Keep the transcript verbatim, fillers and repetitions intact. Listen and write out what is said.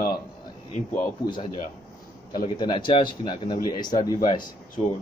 Input output sahaja. Kalau kita nak charge, kita nak kena beli extra device. So.